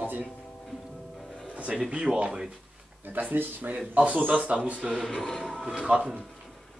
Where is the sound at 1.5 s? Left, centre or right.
Right.